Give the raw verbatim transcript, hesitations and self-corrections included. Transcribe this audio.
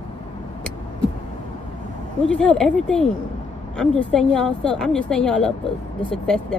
We just have everything. I'm just saying y'all so I'm just saying y'all up for the success that